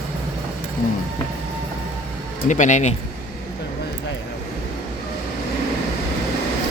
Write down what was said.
อันนี้ไปไหนนี่ ไม่ใช่ครับ